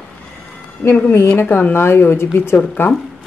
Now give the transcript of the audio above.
ഇനി നമുക്ക് മീനൊക്കെ നന്നായി യോജിപ്പിച്ച് കൊടുക്കാം.